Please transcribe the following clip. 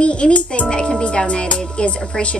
Anything that can be donated is appreciated.